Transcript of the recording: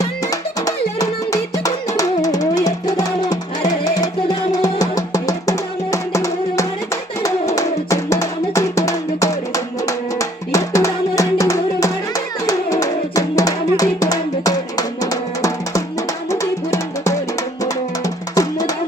కన్నందుకు పల్లె రుణం తీర్చుకుందాము. ఎత్తుదాము, అరే ఎత్తుదాము, ఎత్తుదాము రండి ఊరు వాడ చెత్తను, చిమ్ముదాము చీపురందు కోరి దుమ్మును. ఎత్తుదాము రండి ఊరు వాడ చెత్తను, చిమ్ముదాము చీపురందు కోరి దుమ్మును. చిమ్ముదాము చీపురందు కోరి దుమ్మును. చిమ్ముదాము.